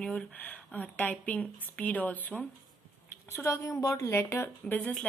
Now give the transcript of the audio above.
Your typing speed also. So talking about business.